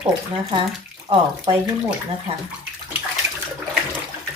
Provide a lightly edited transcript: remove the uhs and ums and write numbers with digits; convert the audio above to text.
ปรกนะคะ ออกไปให้หมดนะคะ